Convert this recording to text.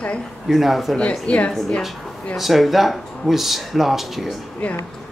You know of the Lakeland Village. Yeah. So that was last year. Yeah.